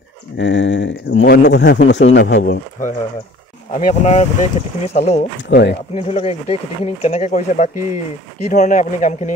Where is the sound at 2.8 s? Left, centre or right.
Left.